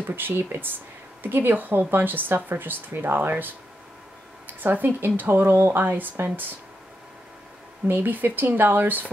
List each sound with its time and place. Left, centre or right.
0.1 s speech: right
7.9 s speech: right